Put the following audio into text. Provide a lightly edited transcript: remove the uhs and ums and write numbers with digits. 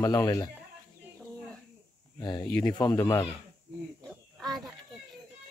Ma longle la? Uniform do ma ave?